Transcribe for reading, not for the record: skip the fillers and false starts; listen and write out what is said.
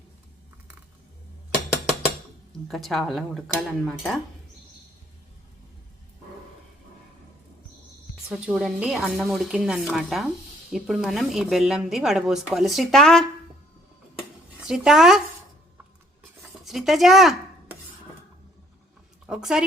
ఇంకా చాలా ఉడకాలన్నమాట. సో చూడండి, అన్నం ఉడికిందనమాట. ఇప్పుడు మనం ఈ బెల్లంది వడబోసుకోవాలి. శ్రీత, శ్రీత, శ్రీతజ, ఒకసారి.